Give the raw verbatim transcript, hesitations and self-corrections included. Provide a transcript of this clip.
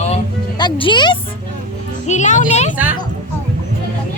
Tagjis? Hilaw ni?